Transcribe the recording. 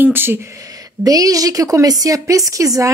Desde que eu comecei a pesquisar.